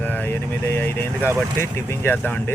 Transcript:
8:05 అయింది కాబట్టి టిఫిన్ చేద్దామండి.